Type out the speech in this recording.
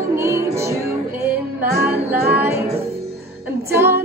Need you in my life. I'm done.